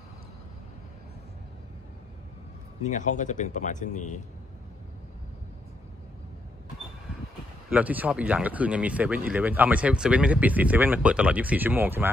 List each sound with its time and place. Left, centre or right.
2.8 s speech: left
7.7 s speech: centre